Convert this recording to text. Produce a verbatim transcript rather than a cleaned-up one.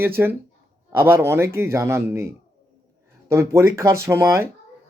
জানিয়েছেন, আবার অনেকেই জানাননি। তবে পরীক্ষার সময়।